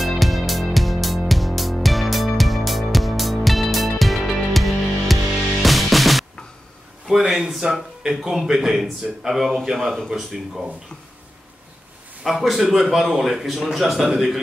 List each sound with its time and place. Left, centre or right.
0.0 s music: centre
7.1 s a man's voice: centre
9.8 s speech: centre
10.1 s speech: centre
12.3 s speech: centre